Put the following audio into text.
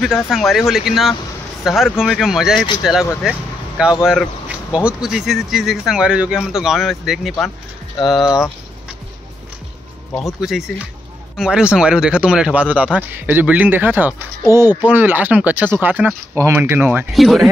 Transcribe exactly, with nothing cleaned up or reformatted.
भी कहा संगवारी हो, लेकिन ना शहर घूमे के मज़ा ही कुछ अलग होते। काबर बहुत कुछ ऐसी ऐसी चीज़ देखे संगवारी जो कि हम तो गांव में वैसे देख नहीं पान। आ, बहुत कुछ ऐसे संगवारी हो। संगवारी हो देखा तुम एक बात बताता, ये जो बिल्डिंग देखा था वो ऊपर जो लास्ट में कच्चा सुखा था ना वो हमन के नो है।